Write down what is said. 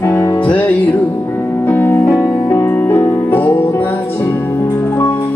ている。同じ。